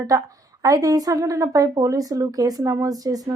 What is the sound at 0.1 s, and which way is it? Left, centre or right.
Speech, right.